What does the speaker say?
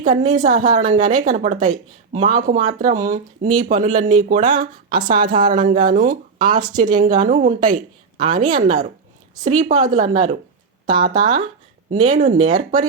అన్నీ సాధారణంగానే కనపడతాయి, మాకు మాత్రం నీ పనులన్నీ కూడా అసాధారణంగాను ఆశ్చర్యంగానూ ఉంటాయి అని అన్నారు. శ్రీపాదులు అన్నారు, తాత, నేను నేర్పరి.